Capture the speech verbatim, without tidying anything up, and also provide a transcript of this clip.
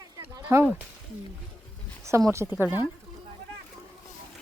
हो, समोरच्या तिकडे.